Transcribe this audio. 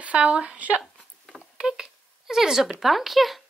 Vouwen. Zo. Kijk, dan zitten ze op het bankje.